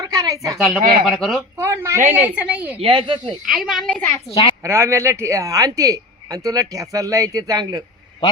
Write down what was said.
करायचा. बरं, चाल नको येडपणा करू. कोण मला नाही, नाही. यायचं नाहीये. यायचंच नाही. आई मला नाही जायचं. राम्याला आणते आणि तुला ठेसायला येते चांगलं.